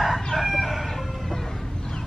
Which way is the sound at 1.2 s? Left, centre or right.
Centre.